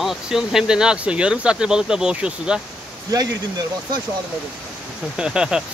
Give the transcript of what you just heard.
Aksiyon hem de ne aksiyon. Yarım saattir balıkla boğuşuyor suda. Suya girdim der. Baksana şu halime.